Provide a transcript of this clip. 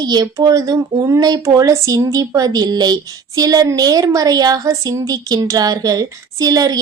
எப்பொழுதும் உன்னை போல சிந்திப்பதில்லை. சிலர் நேர்மறையாக சிந்திக்கின்றார்கள், சிலர்.